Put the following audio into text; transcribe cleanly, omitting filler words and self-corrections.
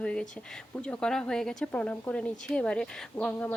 হয়ে গেছে, পুজো করা হয়ে গেছে, প্রণাম করে নিচ্ছি। এবারে গঙ্গা।